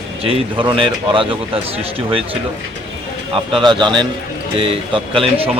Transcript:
যেই ধরনের অরাজকতার সৃষ্টি হয়েছিল, আপনারা জানেন যে তৎকালীন সময়।